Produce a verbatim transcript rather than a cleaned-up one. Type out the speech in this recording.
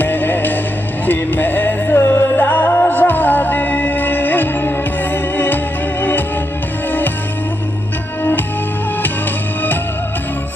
Mẹ thì mẹ giờ đã ra đi.